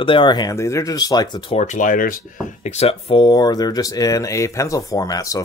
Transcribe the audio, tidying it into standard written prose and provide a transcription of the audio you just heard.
But they are handy. They're just like the Torchlighters, except for they're just in a pencil format. So